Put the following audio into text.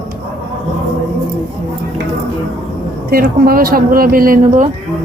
তো এরকমভাবে সবগুলো বেলে নেব।